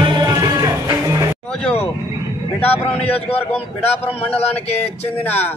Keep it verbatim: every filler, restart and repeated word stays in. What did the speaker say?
రోజు పిఠాపురం నియోజకవర్గం పిఠాపురం మండలానికి చెందిన.